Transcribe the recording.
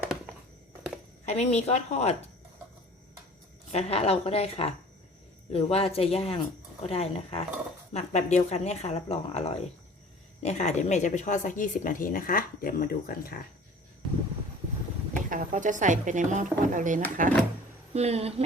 ใครไม่มีก็ทอด กระทะเราก็ได้ค่ะ หรือว่าจะย่างก็ได้นะคะ หมักแบบเดียวกันเนี่ยค่ะ รับรองอร่อย เนี่ยค่ะ เดี๋ยวเมย์จะไปทอดสัก 20 นาทีนะคะ เดี๋ยวมาดูกันค่ะ นี่ค่ะเราก็จะใส่ไปในหม้อทอดเราเลยนะคะ มัน